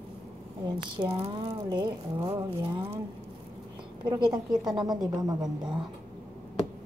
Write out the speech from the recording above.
Ayan siya, uli. Oh, yan. Pero kitang-kita naman, di ba, maganda.